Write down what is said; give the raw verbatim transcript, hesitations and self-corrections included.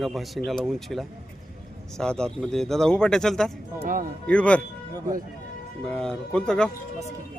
भाशिंगाला, उंचीला, सहा दातमध्ये. दादा, उभाट्या चालतात इळभर. बरं, कोणतं गाव?